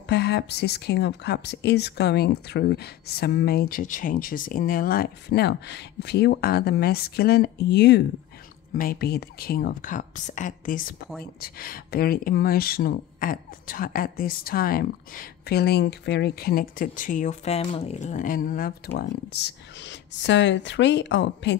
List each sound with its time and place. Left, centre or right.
0.1 s speech: left